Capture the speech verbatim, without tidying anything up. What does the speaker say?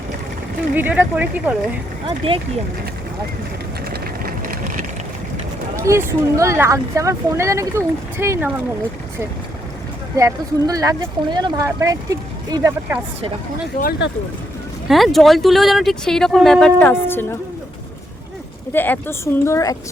তুমি ভিডিওটা করে কি করবে? আর দেখি আমি আবার কি করি। কি সুন্দর লাগছে, আমার ফোনে যেন কিছু উঠছেই না। আমার মনে হচ্ছে যে এত সুন্দর লাগছে, ফোনে যেন মানে ঠিক এই ব্যাপারটা আসছে না। ফোনে জলটা তোল। হ্যাঁ, জল তুলেও যেন ঠিক সেই রকম ব্যাপারটা আসছে না। এটা এত সুন্দর।